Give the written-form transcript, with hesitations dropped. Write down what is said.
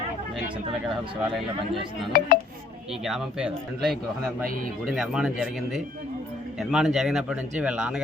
నేను చింతలగ్రహారం శివాలయంలో పనిచేస్తున్నాను. ఈ గ్రామం పేరు అంటే ఈ గుడి నిర్మాణం జరిగింది. నిర్మాణం జరిగినప్పటి నుంచి వీళ్ళ నాన్నగారు.